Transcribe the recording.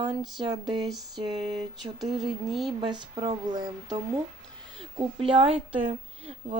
Десь 4 дні без проблем. Тому купляйте.